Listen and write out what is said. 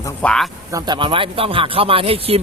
ทางขวาต้อมแต่บอลไว้พี่ต้อมหักเข้ามาให้คิม